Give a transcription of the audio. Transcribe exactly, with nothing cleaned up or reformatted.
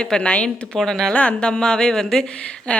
இப்போ நைன்த்து போனனால அந்த அம்மாவே வந்து.